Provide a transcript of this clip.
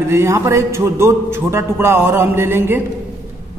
यहाँ पर एक दो छोटा टुकड़ा और हम ले लेंगे।